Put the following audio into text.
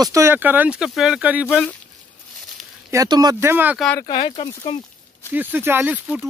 दोस्तों यह करंज का पेड़ करीबन या तो मध्यम आकार का है, कम से कम 30 से 40 फुट।